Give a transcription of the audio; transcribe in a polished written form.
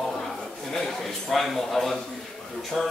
But in any case, Brian Mulholland returned.